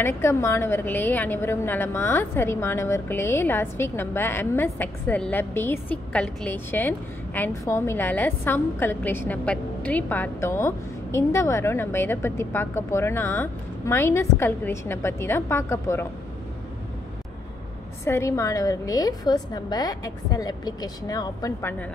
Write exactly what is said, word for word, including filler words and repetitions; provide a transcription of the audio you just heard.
வணக்கம் மாணவர்களே, அனைவரும் நலமா? சரி மாணவர்களே, லாஸ்ட் வீக் நம்ம எம்எஸ் எக்ஸலில் பேசிக் கல்குலேஷன் அண்ட் ஃபார்முலாவில் சம் கல்குலேஷனை பற்றி பார்த்தோம். இந்த வாரம் நம்ம எதை பற்றி பார்க்க போகிறோன்னா மைனஸ் கல்குலேஷனை பற்றி தான் பார்க்க போகிறோம். சரி மாணவர்களே, ஃபர்ஸ்ட் நம்ம எக்ஸல் அப்ளிகேஷனை ஓப்பன் பண்ணலாம்.